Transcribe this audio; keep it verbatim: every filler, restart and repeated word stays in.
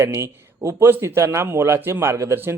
यांनी उपस्थितांना मोलाचे मार्गदर्शन.